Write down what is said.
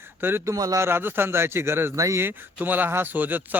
तरी तुम्हाला राजस्थान जायची गरज नाही आहे. तुम्हाला हा सोजतचा.